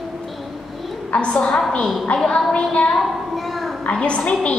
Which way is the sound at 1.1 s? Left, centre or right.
Left.